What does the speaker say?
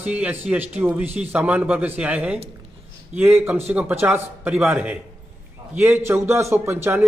SC ST OBC सामान्य वर्ग से आए हैं। ये कम से कम 50 परिवार हैं। ये 1495।